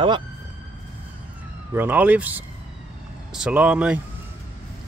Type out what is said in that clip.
We're on olives, salami,